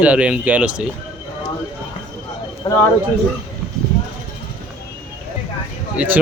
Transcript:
6, 8 కాయలు వస్తాయి.